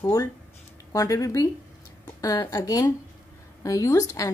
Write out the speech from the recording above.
Whole quantity will be again used and.